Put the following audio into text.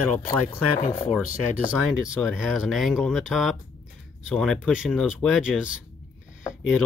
That'll apply clamping force. See, I designed it so it has an angle on the top. So when I push in those wedges,